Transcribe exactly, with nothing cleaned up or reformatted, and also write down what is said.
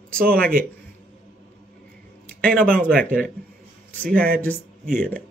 That's all I get. Ain't no bounce back to that. See how I just, yeah.